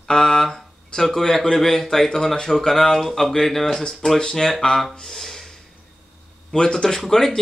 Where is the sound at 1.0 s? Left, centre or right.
Centre.